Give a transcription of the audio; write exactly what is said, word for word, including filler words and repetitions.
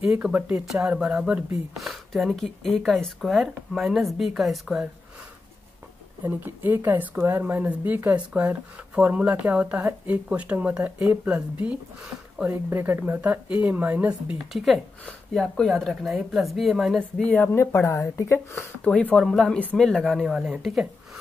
एक बटे चार बराबर बी, तो यानी कि ए का square minus B का स्क्वायर, यानी कि ए का square minus B का स्क्वायर। फॉर्मूला क्या होता है, एक कोष्टक में होता है ए प्लस बी और एक ब्रैकेट में होता है ए माइनस बी, ठीक है। ये आपको याद रखना है, A plus B A minus B ये आपने पढ़ा है, ठीक है। तो वही फॉर्मूला हम इसमें लगाने वाले हैं, ठीक है।